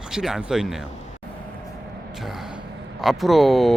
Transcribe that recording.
확실히 안 써 있네요. 자, 앞으로.